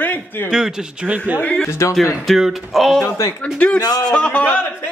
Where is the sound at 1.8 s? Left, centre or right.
Left.